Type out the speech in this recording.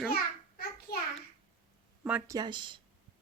Makyaj. Makyaj.